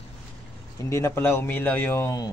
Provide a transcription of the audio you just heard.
Hindi na pala umilaw yung